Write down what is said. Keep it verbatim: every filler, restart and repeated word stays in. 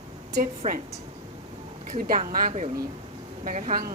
Different คือดังมากประโยคนี้แม้กระทั่ง